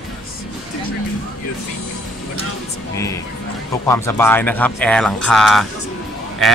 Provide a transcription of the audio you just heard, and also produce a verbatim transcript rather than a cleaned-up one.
นี่เพื่อความสบายนะครับ แอร์หลังคา แอ